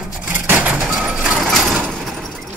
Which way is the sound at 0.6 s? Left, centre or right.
Centre.